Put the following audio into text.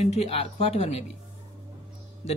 Arc, whatever may be. The